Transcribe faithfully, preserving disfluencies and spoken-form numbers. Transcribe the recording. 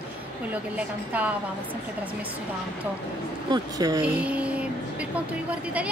Quello che lei cantava mi ha sempre trasmesso tanto. Ok. E per quanto riguarda italiano,